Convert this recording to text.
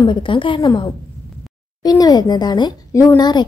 സംഭവിക്കാൻ കാരണമാവും. പിന്നെ വരുന്നതാണ് ലൂണാർ.